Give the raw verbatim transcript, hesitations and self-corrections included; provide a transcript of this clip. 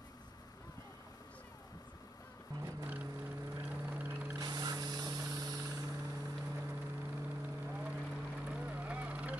(no speech)